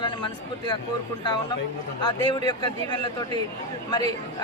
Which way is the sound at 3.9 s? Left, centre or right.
Centre.